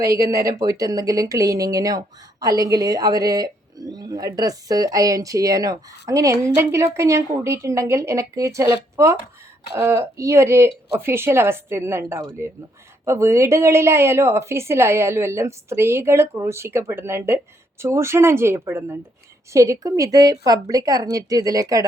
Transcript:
വൈകുന്നേരം പോയിട്ട് എന്തെങ്കിലും ക്ലീനിങ്ങിനോ അല്ലെങ്കിൽ അവരെ ഡ്രസ്സ് അയൺ ചെയ്യാനോ അങ്ങനെ എന്തെങ്കിലുമൊക്കെ ഞാൻ കൂടിയിട്ടുണ്ടെങ്കിൽ എനിക്ക് ചിലപ്പോൾ ഈ ഒരു ഒഫീഷ്യൽ അവസ്ഥ ഇന്ന് ഉണ്ടാവില്ലായിരുന്നു. അപ്പോൾ വീടുകളിലായാലും ഓഫീസിലായാലും എല്ലാം സ്ത്രീകൾ ക്രൂശിക്കപ്പെടുന്നുണ്ട്, ചൂഷണം ചെയ്യപ്പെടുന്നുണ്ട്. ശരിക്കും ഇത് പബ്ലിക് അറിഞ്ഞിട്ട് ഇതിലേക്ക്.